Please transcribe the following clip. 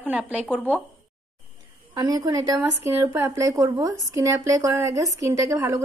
এখন অ্যাপ্লাই করব। আমি এখন এটা আমার স্কিনের উপর অ্যাপ্লাই করব। স্কিনে অ্যাপ্লাই করার আগে স্কিনটাকে ভালো।